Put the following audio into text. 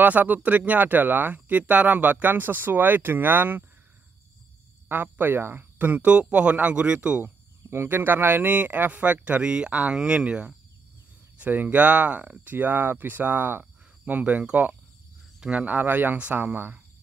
Salah satu triknya adalah kita rambatkan sesuai dengan apa ya, bentuk pohon anggur itu. Mungkin karena ini efek dari angin ya, sehingga dia bisa membengkok dengan arah yang sama.